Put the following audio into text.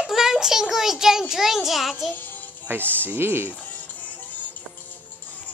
Mountain goes John Daddy. I see.